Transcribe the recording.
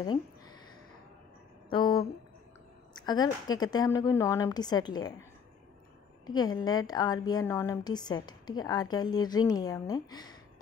Ring. तो अगर क्या कहते हैं, हमने कोई non empty set लिया है, ठीक है, let R be a non empty set, ठीक है, आर क्या लिए रिंग लिया हमने।